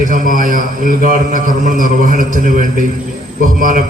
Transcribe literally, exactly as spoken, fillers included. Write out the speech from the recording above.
മായ ഉദ്ഘാടന കർമ്മ നിർവഹണത്തിന് വേണ്ടി ബഹുമാന.